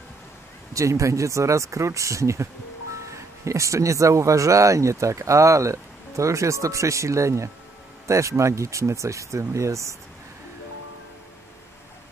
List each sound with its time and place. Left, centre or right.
0.7 s speech: right